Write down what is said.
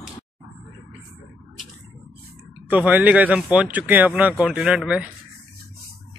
तो finally guys हम पहुंच चुके हैं अपना कॉन्टिनेंट में।